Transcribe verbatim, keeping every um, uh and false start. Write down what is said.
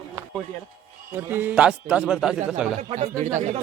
वरती. तास तास भर, तास तास लागला. दीड तास.